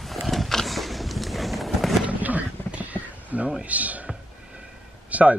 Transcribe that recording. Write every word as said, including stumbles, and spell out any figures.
Nice. So.